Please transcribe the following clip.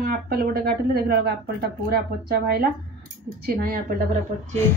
Apple ଗୋଟେ କାଟିଲି, ଦେଖିଲା ବେଳକୁ ଆପେଲଟା ପୁରା ପଚା ବାହାରିଲା, କିଛି ନାହିଁ, ଆପେଲଟା ପୁରା ପଚି।